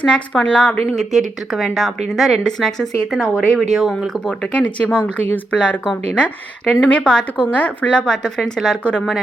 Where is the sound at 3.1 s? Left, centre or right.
Centre.